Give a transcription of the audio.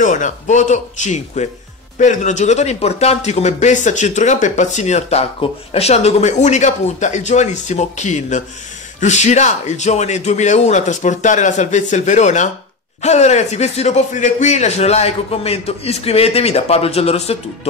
Verona, voto 5. Perdono giocatori importanti come Bessa a centrocampo e Pazzini in attacco, lasciando come unica punta il giovanissimo Kean. Riuscirà il giovane 2001 a trasportare la salvezza al Verona? Allora ragazzi, questo video può finire qui, lasciate un like, un commento, iscrivetevi, da Pablo Giallorosso è tutto.